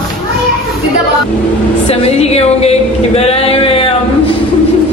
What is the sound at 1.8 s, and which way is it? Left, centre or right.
A woman's voice, left.